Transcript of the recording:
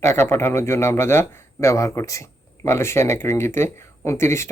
টাকা পাঠানোর জন্য আমরা যা ব্যবহার করছি। মালয়েশিয়ান এক রিঙ্গিতে 29।